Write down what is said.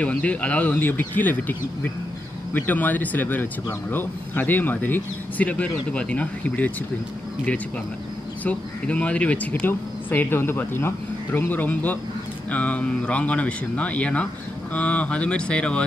வந்து அதாவது வந்து எப்படி கீழே விட்ட மாதிரி சில பேர் வச்சுப்பாங்களோ அதே மாதிரி சில பேர் வந்து பார்த்திங்கன்னா இப்படி வச்சுப்பாங்க. ஸோ இது மாதிரி வச்சுக்கிட்டும் செய்கிறது வந்து பார்த்திங்கன்னா ரொம்ப ரொம்ப ராங்கான விஷயந்தான். ஏன்னா அதுமாரி செய்கிற.